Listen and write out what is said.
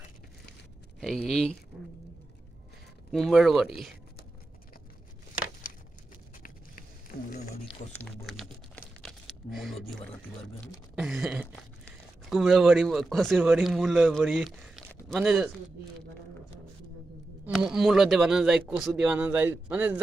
এই কুমড়োর বড়ি। কুমড়ো বড়ি, কচুর বড়ি, মূলো দিয়ে বানাতে পারবেন। কুমড়ো বড়ি, কচুর বড়ি, মূলোর বড়ি, মানে মূলো দিয়ে বানানো যায়, কচু দিয়ে বানানো যায়, মানে।